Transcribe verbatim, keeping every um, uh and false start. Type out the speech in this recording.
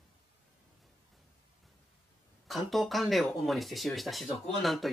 関東管領を主に世襲した氏族を何という。